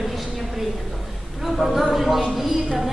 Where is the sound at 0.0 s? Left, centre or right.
Centre.